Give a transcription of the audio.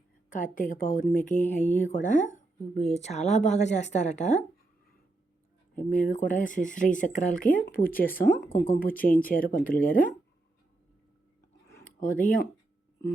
కార్తీక పౌర్ణమికి అవి కూడా ఇవి చాలా బాగా చేస్తారట. మేము కూడా శ్రీ చక్రాలకి పూజ చేస్తాం. కుంకుమ పూజ చేయించారు పంతులు గారు. ఉదయం.